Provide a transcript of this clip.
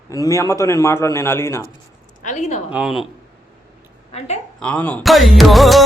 మీ అమ్మతో నేను మాట్లాడు, నేను అలిగినా. అలిగినావా? అవును. అంటే? అవును. అయ్యో.